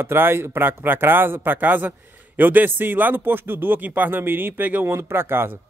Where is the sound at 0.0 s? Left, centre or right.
Right.